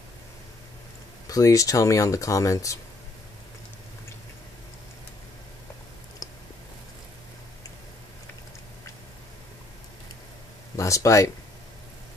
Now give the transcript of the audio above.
Please tell me on the comments. Last bite.